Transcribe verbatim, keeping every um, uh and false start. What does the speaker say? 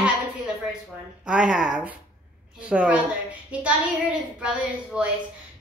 I haven't seen the first one. I have. His So brother. He thought he heard his brother's voice.